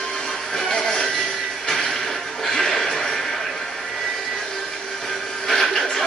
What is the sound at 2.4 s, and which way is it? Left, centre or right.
Music, centre.